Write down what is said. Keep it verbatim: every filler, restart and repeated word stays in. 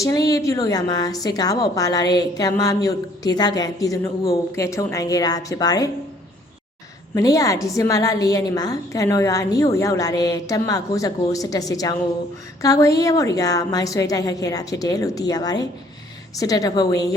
ရှင်းလင်းရေးပြုလုပ်ရာမှာစစ်ကားပေါ်ပါလာတဲ့ကမ္မမြို့ဒေသခံပြည်သူနှစ်ဦးကိုကယ်ထုတ်နိုင်ခဲ့တာဖြစ်ပါတယ်။မနေ့ကဒီဇင်ဘာလလေးရက်နေ့မှာကန်တော်ရွာအနီးကိုရောက်လာတဲ့တပ်မကိုးဆယ့်ကိုးစစ်တပ်စစ်ကြောင်းကိုကာကွယ်ရေးရဲဘော်တွေကမိုင်းဆွဲတိုက်ခိုက်ခဲ့တာဖြစ်တယ်လို့သိရပါတယ်။စစ်တပ်တပ်ဖွဲ့ဝင်